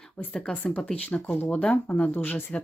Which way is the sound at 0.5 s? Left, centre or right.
Left.